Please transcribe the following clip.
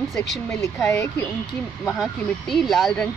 Section में लिखा है कि उनकी वहाँ की मिट्टी लाल रंग।